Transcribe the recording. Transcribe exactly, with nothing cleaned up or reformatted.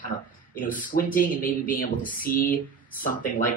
Kind of, you know, squinting and maybe being able to see something like